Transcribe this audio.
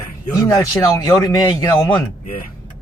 이 날씨 나오면 여름에 이게 나오면 예.